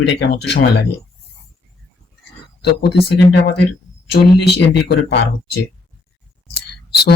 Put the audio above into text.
কেমন সময় লাগে। তো প্রতি সেকেন্ডে আমাদের 40 এমবি করে পার হচ্ছে। সো